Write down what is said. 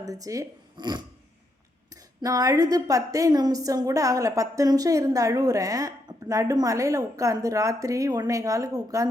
இருந்துச்சு. நான் அழுது 10 நிமிஷம் கூட ஆகலை, 10 நிமிஷம் இருந்து அழுகுறேன். நடுமலையில் உட்காந்து ராத்திரி 1:15க்கு உட்காந்து.